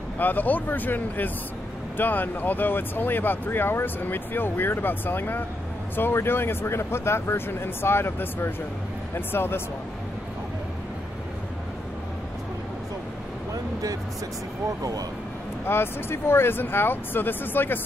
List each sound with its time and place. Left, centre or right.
0.2 s speech: left
15.6 s speech: left